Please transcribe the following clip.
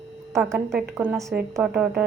పక్కన పెట్టుకున్న sweet potato.